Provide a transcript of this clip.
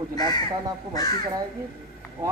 जिला अस्पताल आपको भर्ती कराएगी।